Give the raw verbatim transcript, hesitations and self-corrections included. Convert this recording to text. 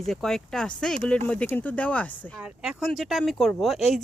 যে কয়েকটা আছে, এগুলোর মধ্যে কিন্তু দেওয়া আছে। আর এখন যেটা আমি করব, এই।